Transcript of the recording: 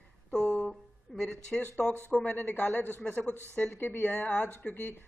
तो मेरे 6 स्टॉक्स को मैंने निकाला है, जिसमें से कुछ सेल के भी हैं आज, क्योंकि।